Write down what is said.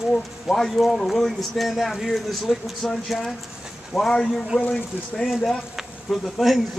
For, why you all are willing to stand out here in this liquid sunshine, why are you willing to stand up for the things